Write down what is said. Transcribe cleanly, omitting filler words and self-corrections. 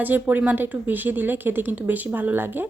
পেঁয়াজের পরিমাণটা একটু বেশি দিলে খেতে কিন্তু বেশি ভালো লাগে।